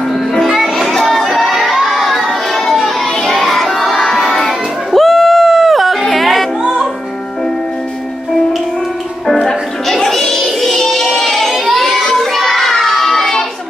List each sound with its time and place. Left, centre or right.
0.1 s music: centre
0.5 s a sound: centre
2.8 s child singing: centre
6.6 s music: right
9.2 s music: centre
12.1 s child singing: centre